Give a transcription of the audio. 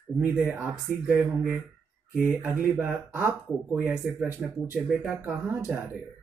उम्मीद है आप सीख गए होंगे कि अगली बार आपको कोई ऐसे प्रश्न पूछे, बेटा कहाँ जा रहे हो?